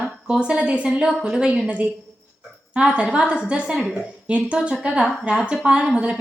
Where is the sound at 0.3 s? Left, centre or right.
Centre.